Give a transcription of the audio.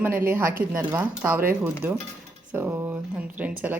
ಮನೇಲಿ ಹಾಕಿದ್ನಲ್ವ ತಾವರೆ ಹೂದ್ದು. ಸೊ ನನ್ನ ಫ್ರೆಂಡ್ಸ್ ಎಲ್ಲ.